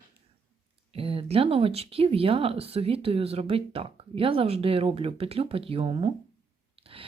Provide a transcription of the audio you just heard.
Для новачків я совітую зробити так. Я завжди роблю петлю підйому.